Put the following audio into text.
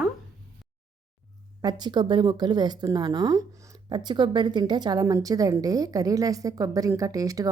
పచ్చి కొబ్బరి ముక్కలు వేస్తున్నాను. పచ్చి కొబ్బరి తింటే చాలా మంచిదండి. కర్రీలో వేస్తే కొబ్బరి ఇంకా టేస్ట్గా.